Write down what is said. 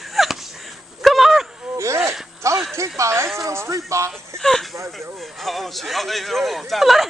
Come on. Yeah, told kickball. I ain't no street ball. Oh shit! Oh, hey, hold on.